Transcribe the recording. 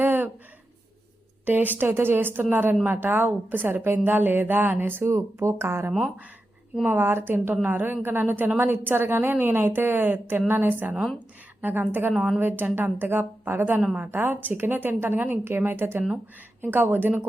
Taste అయితే చేస్తున్నారనమాట. ఉప్పు సరిపోయిందా లేదా అనేసి, ఉప్పు కారము. ఇంక మా వారు తింటున్నారు. ఇంకా నన్ను తినమని ఇచ్చారు కానీ నేనైతే తిన్నానేసాను. నాకు అంతగా నాన్ వెజ్ అంటే అంతగా పడదనమాట. చికెనే తింటాను కానీ ఇంకేమైతే తిన్ను. ఇంకా వదిన.